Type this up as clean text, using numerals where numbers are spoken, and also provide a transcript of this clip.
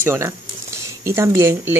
Y también le